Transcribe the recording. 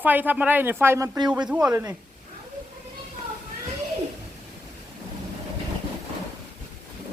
ไฟทำอะไรเนี่ย ไฟมันปลิวไปทั่วเลยนี่